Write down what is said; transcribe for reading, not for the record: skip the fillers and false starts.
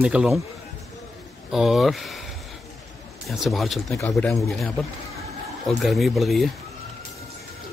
निकल रहा हूँ और यहाँ से बाहर चलते हैं। काफ़ी टाइम हो गया है यहाँ पर और गर्मी भी बढ़ गई है।